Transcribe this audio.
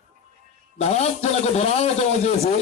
ధనార్జనకు దురాలోచన చేసి.